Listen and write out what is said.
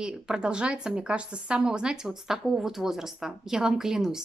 Продолжается, мне кажется, с самого, знаете, вот с такого вот возраста, я вам клянусь.